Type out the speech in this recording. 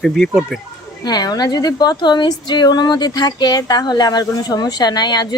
আপনি বিয়ে করবেন? হ্যাঁ, ওনার যদি প্রথম স্ত্রী অনুমতি থাকে তাহলে আমার কোনো সমস্যা নাই। আর।